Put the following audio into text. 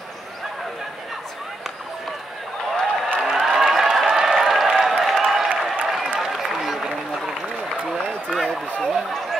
एक रन मात्र थियो, त्यो आयो, त्यो आएपछि।